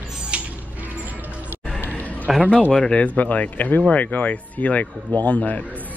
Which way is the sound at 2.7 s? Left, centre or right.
Centre.